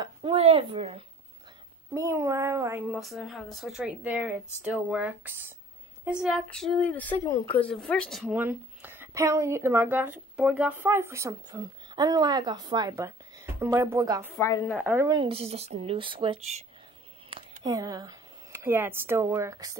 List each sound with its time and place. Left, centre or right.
0.0 s a woman's voice: centre
14.3 s speech: centre
14.7 s a woman's voice: centre